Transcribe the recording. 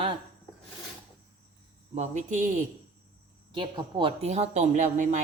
บอกวิธีเก็บข้าวโพดที่เฮาต้มแล้วใหม่ๆ